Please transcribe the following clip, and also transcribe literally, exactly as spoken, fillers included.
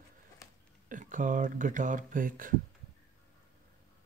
A card, guitar pick.